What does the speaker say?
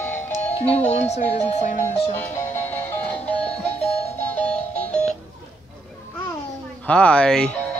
Can you hold him so he doesn't slam into the shelf? Hi.